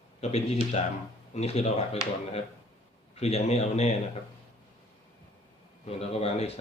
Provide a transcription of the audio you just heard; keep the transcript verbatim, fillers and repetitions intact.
ก็เป็น ยี่สิบสาม อันนี้คือเราหักไปก่อนนะครับ คือยังไม่เอาแน่นะครับ เราก็วางเลข